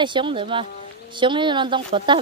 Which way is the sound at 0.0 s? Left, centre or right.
Centre.